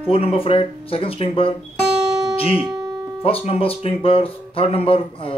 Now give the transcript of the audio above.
4 number fret second string पर, जी first number string पर, third number.